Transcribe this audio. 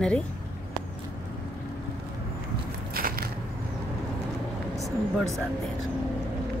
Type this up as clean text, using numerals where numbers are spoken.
Some birds are there.